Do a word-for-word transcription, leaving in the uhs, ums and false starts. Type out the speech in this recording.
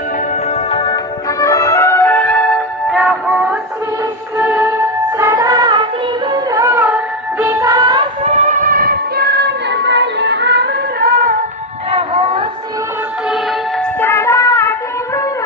रहो सृष्टि सदा तिम्रो विकास ज्ञान बल हाम्रो। रहो सृष्टि सदा तिम्रो।